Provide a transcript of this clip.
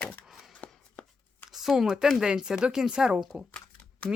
Суми, тенденція до кінця року.